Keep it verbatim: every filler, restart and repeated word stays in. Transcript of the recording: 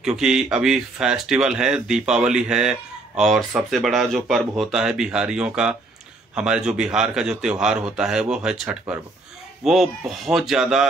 क्योंकि अभी फेस्टिवल है, दीपावली है और सबसे बड़ा जो पर्व होता है बिहारियों का, हमारे जो बिहार का जो त्यौहार होता है वो है छठ पर्व। वो बहुत ज़्यादा।